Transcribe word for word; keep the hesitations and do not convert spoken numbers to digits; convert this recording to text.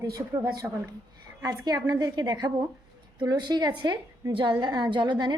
সুপ্রভাত সকলকে। আজকে আপনাদেরকে দেখাবো তুলসী গাছে জল জলদানের।